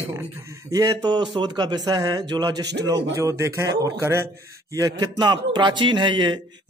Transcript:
ये तो शोध का विषय है, जूलॉजिस्ट लोग जो देखें और करें, ये कितना प्राचीन है ये।